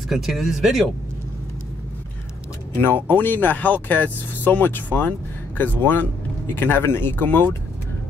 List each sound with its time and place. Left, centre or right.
0.1 s speech: centre
2.7 s speech: left